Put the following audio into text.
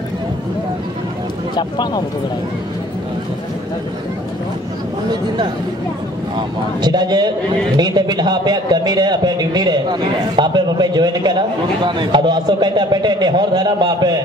चप्पा ना बको बड़ाई। चिदा जे नीत भी नहा पे कमी रे अपे ड्यूटी रे आपे बापे ज्वाइन करना। अदो असो कहते पेटे नेहर धारा बापे।